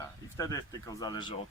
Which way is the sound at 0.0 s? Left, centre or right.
Centre.